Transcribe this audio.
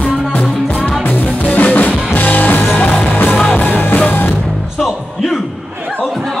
Stop, stop, stop. You. Open.